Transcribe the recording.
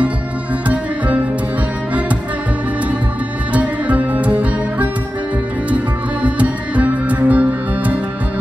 (no speech)